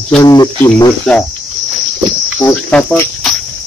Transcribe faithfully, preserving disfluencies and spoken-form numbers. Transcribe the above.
जनमुक्ति मोर्चा संस्थापक।